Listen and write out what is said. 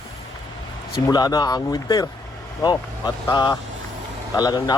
Simula na ang winter. No? At talagang